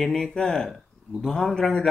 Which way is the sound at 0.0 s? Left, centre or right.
Centre.